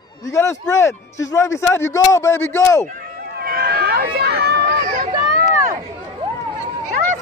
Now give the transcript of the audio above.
You gotta sprint. She's right beside you. Go, baby, go. Go, go, go.